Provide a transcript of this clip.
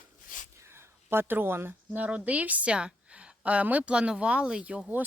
Патрон народився. Ми планували його.